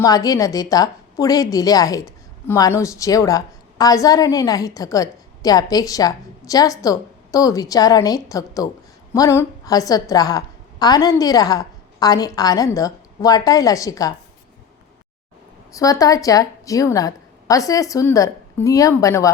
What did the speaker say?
मागे न देता पुढे दिले आहेत. माणूस जेवढा आजाराने नाही थकत, त्यापेक्षा जास्त तो विचाराने थकतो. म्हणून हसत राहा, आनंदी राहा आणि आनंद वाटायला शिका. स्वतःच्या जीवनात असे सुंदर नियम बनवा.